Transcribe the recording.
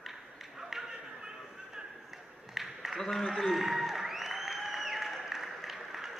Татами 3.